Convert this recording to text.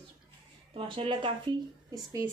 तो माशाल्लाह काफ़ी स्पेस।